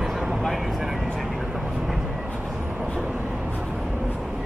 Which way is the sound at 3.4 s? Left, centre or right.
Right.